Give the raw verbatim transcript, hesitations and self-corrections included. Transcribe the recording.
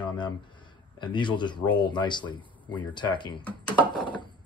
On them, and these will just roll nicely when you're tacking.